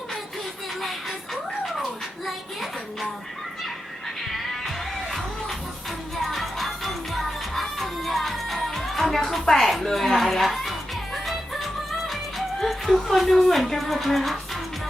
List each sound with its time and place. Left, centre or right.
0.8 s music: centre
6.2 s music: centre
9.5 s a woman's voice: centre
9.8 s music: centre